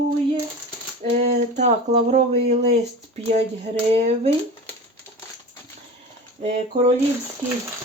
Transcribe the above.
Так, лавровий лист 5 гривень. Королівський.